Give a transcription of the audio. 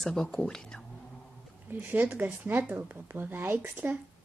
Savo kūriniu. Žirgas netelpa paveiksle.